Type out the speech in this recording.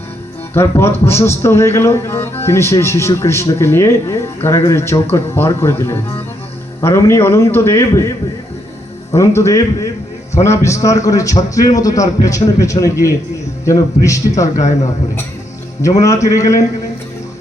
তার পথ প্রশস্ত হয়ে গেল। তিনি সেই শিশু কৃষ্ণকে নিয়ে কারাগারের চৌকট পার করে দিলেন। আর অমনি অনন্তদেব ফনা বিস্তার করে ছত্রের মতো তার পেছনে পেছনে গিয়ে যেন বৃষ্টি তার গায়ে না পড়ে। যমুনা তীরে গেলেন।